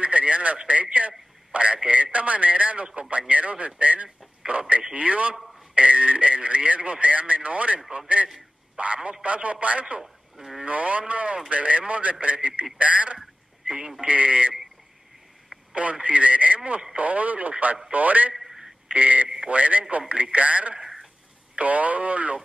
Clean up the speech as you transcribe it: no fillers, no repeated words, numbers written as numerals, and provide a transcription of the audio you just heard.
Serían las fechas para que de esta manera los compañeros estén protegidos, el riesgo sea menor. Entonces, vamos paso a paso. No nos debemos de precipitar sin que consideremos todos los factores que pueden complicar todo lo